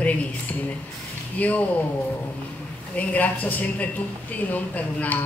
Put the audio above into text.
Brevissime. Io ringrazio sempre tutti, non per una